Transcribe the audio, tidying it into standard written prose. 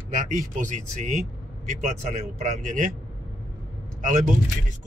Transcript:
na ich pozícii vyplácané oprávnene, alebo či by